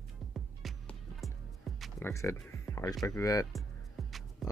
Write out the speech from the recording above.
Like I said, I expected that.